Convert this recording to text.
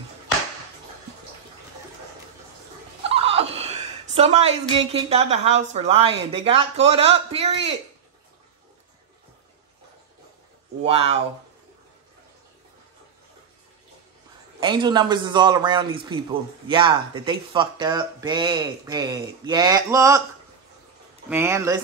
Somebody's getting kicked out the house for lying. They got caught up, period. Wow. Angel numbers is all around these people. Yeah, that they fucked up bad, bad. Yeah, look. Man, listen.